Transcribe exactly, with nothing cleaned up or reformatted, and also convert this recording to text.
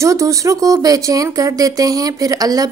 जो दूसरों को बेचैन कर देते हैं, फिर अल्लाह।